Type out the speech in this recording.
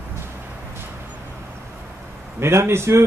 Mesdames, Messieurs,